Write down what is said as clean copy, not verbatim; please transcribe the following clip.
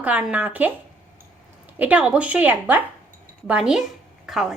আর না খেয়ে এটা অবশ্যই একবার বানিয়ে খাওয়া।